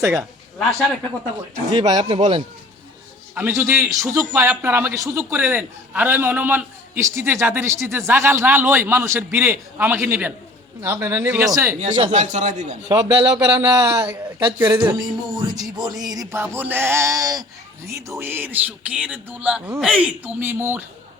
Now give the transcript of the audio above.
টাকা। লাশার একটা কথা কই। জি ভাই, আপনি বলেন। আমি যদি সুযোগ পাই, আপনারা আমাকে সুযোগ করে দেন, আর আমি অনুমান স্টিতে যাদের স্টিতে জাগাল না লই মানুষের বীরে আমাকে নেবেন। আপনারা নিব। ঠিক আছে? ঠিক আছে, সব ডায়লগ করে আমরা কাজ করে দিই। তুমি মোর জীবনের ভাবনা, হৃদয়ের সুখের দুলা, এই তুমি মোর।